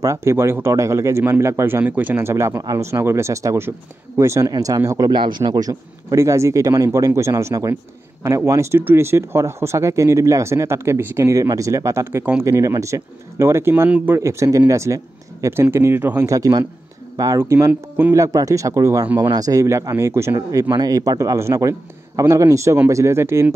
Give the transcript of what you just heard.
পৰা ফেব্ৰুৱাৰী 17 তাৰিখলৈকে যিমানবিলাক পাৰিছোঁ আমি কুৱেশ্যন এনচাৰবিলাক আলোচনা কৰিবলৈ চেষ্টা কৰিছোঁ। কুৱেশ্যন এনচাৰ আমি সকলোবিলাক আলোচনা কৰিছোঁ। গতিকে আজি কেইটামান ইম্পৰ্টেণ্ট কুৱেশ্যন আলোচনা কৰিম। মানে 1:2 ৰেচিঅ'ত সঁচাকৈ কেণ্ডিডেটবিলাক আছেনে, তাতকৈ বেছি কেণ্ডিডেট মাতিছিলে বা তাতকৈ কম কেণ্ডিডেট মাতিছে, লগতে কিমানবোৰ এবচেণ্ট কেণ্ডিডেট আছিলে, এবচেণ্ট কেণ্ডিডেটৰ সংখ্যা কিমান বা আৰু কিমান কোনবিলাক প্ৰাৰ্থীৰ চাকৰি হোৱাৰ সম্ভাৱনা আছে, সেইবিলাক আমি এই কুৱেশ্যনত এই পাৰ্টটোত আলোচনা কৰিম। আপোনালোকে নিশ্চয় গম পাইছিলে যে 10।